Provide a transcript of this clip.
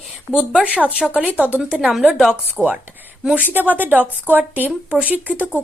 বুধবার সাত সকালেই তদন্তে নামল ডগ স্কোয়াড। মুর্শিদাবাদের dog squad team প্রশিক্ষিত।